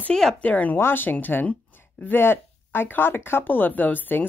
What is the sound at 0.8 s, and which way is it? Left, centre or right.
Speech, left.